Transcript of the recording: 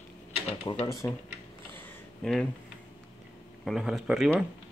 Para colgarse. Miren, cuando jalas para arriba.